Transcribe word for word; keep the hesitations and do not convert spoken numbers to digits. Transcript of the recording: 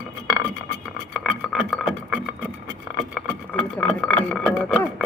జీలకర్ర మెత్తగా అయిన తర్వాత.